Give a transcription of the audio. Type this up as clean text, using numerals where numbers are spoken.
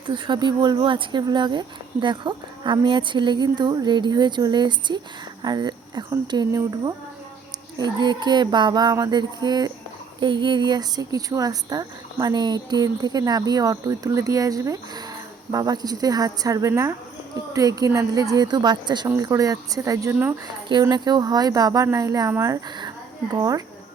তো সবই বলবো আজকের ব্লগে। দেখো আমি আর ছেলে কিন্তু রেডি হয়ে চলে এসেছি, আর এখন ট্রেনে উঠবো। এই দিকে বাবা আমাদেরকে এগিয়ে দিয়ে আসছে কিছু রাস্তা, মানে ট্রেন থেকে নামিয়ে অটোয় তুলে দিয়ে আসবে। বাবা কিছুতেই হাত ছাড়বে না, একটু এগিয়ে না দিলে, যেহেতু বাচ্চা সঙ্গে করে যাচ্ছে তাই জন্য কেউ না কেউ হয় বাবা, নাইলে আমার বর।